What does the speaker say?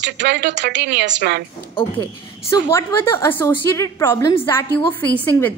12 to 13 years, ma'am. Okay. So what were the associated problems that you were facing with